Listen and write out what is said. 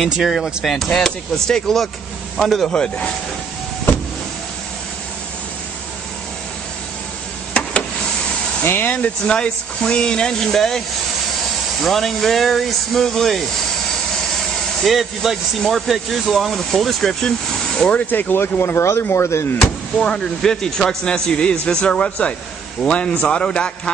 Interior looks fantastic. Let's take a look under the hood. And it's a nice clean engine bay, running very smoothly. If you'd like to see more pictures along with a full description, or to take a look at one of our other more than 450 trucks and SUVs, visit our website, lenzauto.com.